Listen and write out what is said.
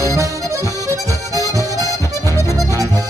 (no speech)